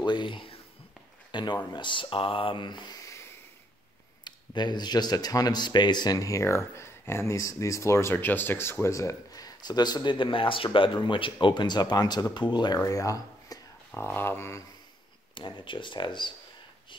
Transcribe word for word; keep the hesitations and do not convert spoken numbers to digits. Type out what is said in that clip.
Enormous. Um, there's just a ton of space in here, and these, these floors are just exquisite. So this would be the master bedroom, which opens up onto the pool area. Um, and it just has